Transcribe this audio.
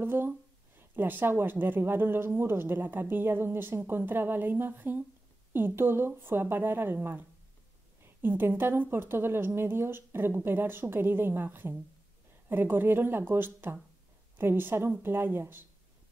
Las aguas derribaron los muros de la capilla donde se encontraba la imagen y todo fue a parar al mar. Intentaron por todos los medios recuperar su querida imagen. Recorrieron la costa, revisaron playas.